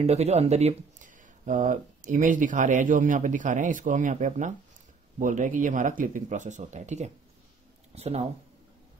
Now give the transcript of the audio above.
Window के जो अंदर ये इमेज दिखा रहे हैं, जो हम यहाँ पे दिखा रहे हैं, इसको हम यहाँ पे अपना बोल रहे हैं कि ये हमारा क्लिपिंग प्रोसेस होता है, ठीक है। So now.